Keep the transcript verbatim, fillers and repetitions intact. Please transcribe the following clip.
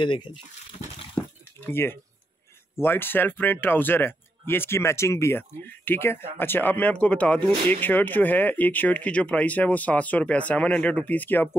ये देखें जी, ये white self print trouser है, ये इसकी मैचिंग भी है, ठीक है। अच्छा, अब मैं आपको बता दूं, एक शर्ट जो है, एक शर्ट की जो प्राइस है वो सात सौ रुपये, seven hundred rupees की आपको।